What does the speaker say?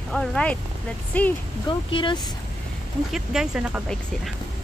Alright, let's see. Go, kiddos! Ang cute, guys, na nakabike sila.